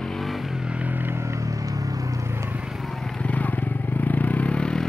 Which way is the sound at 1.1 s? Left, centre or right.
Right.